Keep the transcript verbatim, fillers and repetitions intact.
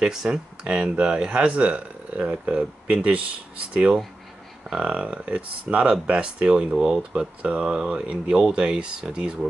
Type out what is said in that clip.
Dixon, and uh, it has a, like a vintage steel. Uh, it's not a best steel in the world, but uh, in the old days, you know, these were